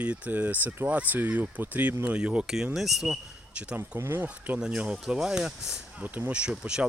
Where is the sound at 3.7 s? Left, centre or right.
Right.